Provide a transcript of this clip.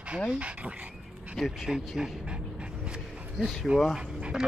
Hey? You're cheeky. Yes, you are.